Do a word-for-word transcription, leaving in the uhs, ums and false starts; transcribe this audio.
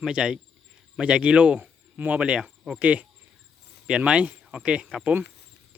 ไม่ใช่ ไม่ใช่กิโลมัวไปแล้วโอเค เปลี่ยนไหมโอเคครับผม